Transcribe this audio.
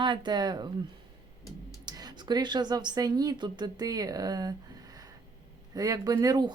Знаєте, скоріше за все, ні, тут ти якби не.